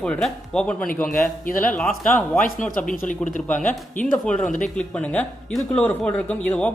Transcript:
ஃபோல்டரை open பண்ணிக்கோங்க. இதில் லாஸ்ட்டாக வாய்ஸ் நோட்ஸ் அப்படின்னு சொல்லி கொடுத்துருப்பாங்க. இந்த ஃபோல்டர் வந்துட்டு கிளிக் பண்ணுங்க. இதுக்குள்ள ஒரு ஃபோல்டர் இருக்கும். இதை ஓப்பன்.